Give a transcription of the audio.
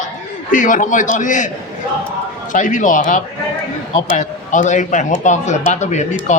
พี่มาทำไมตอนนี้ ใช้พี่หล่อครับ เอาตัวเองแปะหัวกองเสิร์ฟบ้านตะเวนรีดกอง